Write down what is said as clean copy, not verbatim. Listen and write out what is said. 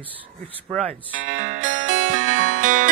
Its price.